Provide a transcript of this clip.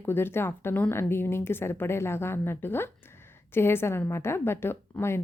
కుదిరితే afternoon and ఈవినింగ్కి సరిపడేలాగా అన్నట్టుగా చేసేసాను అనమాట. బట్ మా